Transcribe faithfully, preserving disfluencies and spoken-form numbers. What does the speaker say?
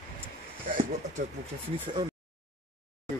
Ja, ik, dat moet ik even niet ver...